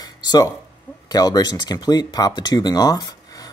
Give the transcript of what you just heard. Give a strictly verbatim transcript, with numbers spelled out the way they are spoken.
So, calibration's complete. Pop the tubing off.